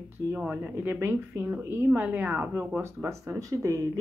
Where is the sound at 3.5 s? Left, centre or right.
Right.